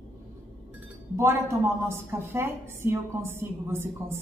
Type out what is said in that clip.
Bora tomar o nosso café? Se eu consigo, você consegue.